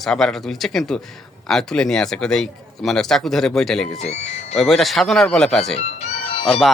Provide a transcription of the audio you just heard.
আবার একটা তুলছে, কিন্তু আর তুলে নিয়ে আসে কোথায়, মানে চাকু ধরে বইটা লেগেছে। ওই বইটা সাধনার বলে পাচ্ছে ওর বাপ।